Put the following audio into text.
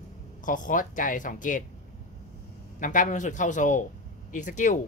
Call cost จ่าย2 gauge นำการ์ดใบบนสุดเข้า soul อีก skill.